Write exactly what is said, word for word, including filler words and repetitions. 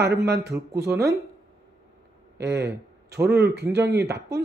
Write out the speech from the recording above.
말만 듣고서는 예, 저를 굉장히 나쁜.